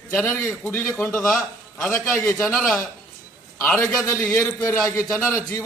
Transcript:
ಜನರಿಗೆ ಕುಡಿಲಿಕ್ಕೆ ಹೊಂಟದ. ಅದಕ್ಕಾಗಿ ಜನರ ಆರೋಗ್ಯದಲ್ಲಿ ಏರುಪೇರಾಗಿ ಜನರ ಜೀವ.